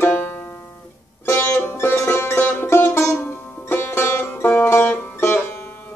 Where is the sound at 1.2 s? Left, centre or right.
Left.